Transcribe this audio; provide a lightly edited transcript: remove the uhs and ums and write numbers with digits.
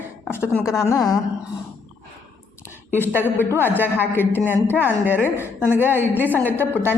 ಅಷ್ಟು ತನಕ ನಾನು ಇಷ್ಟು ತೆಗೆದ್ಬಿಟ್ಟು ಅಜ್ಜಾಗ ಹಾಕಿಡ್ತೀನಿ ಅಂತ ಅಂದೆ ರೀ. ನನಗೆ ಇಡ್ಲಿ ಸಂಗಟ ಪುಟಾಣಿ.